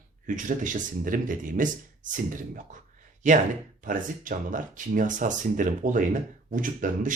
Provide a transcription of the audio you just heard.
Hücre dışı sindirim dediğimiz sindirim yok. Yani parazit canlılar kimyasal sindirim olayını vücutlarının